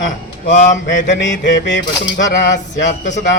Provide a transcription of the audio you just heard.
ఓం మేధనీ దేవి వసుంధరా స్యాత్ సదా.